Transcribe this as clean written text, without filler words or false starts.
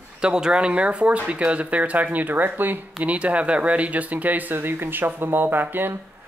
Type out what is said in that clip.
Double Drowning Mirror Force, because if they're attacking you directly, you need to have that ready just in case so that you can shuffle them all back in.